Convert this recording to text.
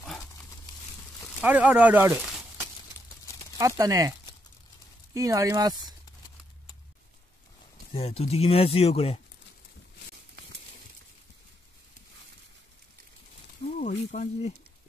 あるあるあるある。あったね。いいのあります。じゃあ、取ってきますよ、これ。おー、いい感じ。